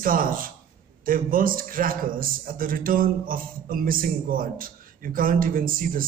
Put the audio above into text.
Scar, they burst crackers at the return of a missing god. You can't even see the